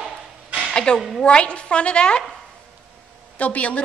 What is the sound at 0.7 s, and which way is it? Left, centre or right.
A woman's voice, left.